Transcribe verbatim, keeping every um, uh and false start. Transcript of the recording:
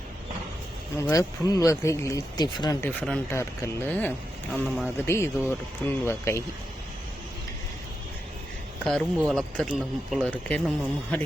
நம்ம புல் வகை டிஃப்ரெண்ட் டிஃப்ரெண்ட்டாக இருக்குல்ல, அந்த மாதிரி இது ஒரு புல் வகை. கரும்பு வளர்த்துடலாம் போல இருக்கே நம்ம மாடி.